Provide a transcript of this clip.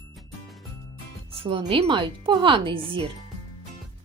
Слони мають поганий зір.